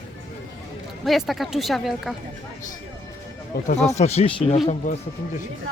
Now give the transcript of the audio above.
Bo jest taka czusia wielka. Bo ta za 130, a tam była 150.